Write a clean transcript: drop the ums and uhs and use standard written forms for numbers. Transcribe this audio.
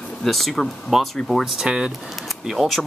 The Super Monster Reborns 10, the Ultra